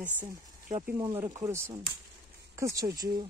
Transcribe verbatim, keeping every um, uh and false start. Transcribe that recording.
Rabbim onları korusun. Kız çocuğu.